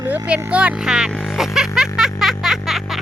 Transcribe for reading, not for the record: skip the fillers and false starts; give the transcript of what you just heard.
หรือเป็นก้อนถ่าน